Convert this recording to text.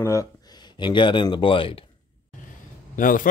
Up and got in the blade. Now the